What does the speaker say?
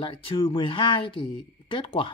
Lại trừ 12 thì kết quả.